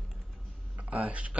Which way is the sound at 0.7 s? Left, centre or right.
Right.